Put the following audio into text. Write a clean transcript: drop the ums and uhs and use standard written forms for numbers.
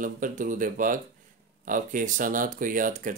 पर दुरूद पाक आपके एहसानात को याद करते।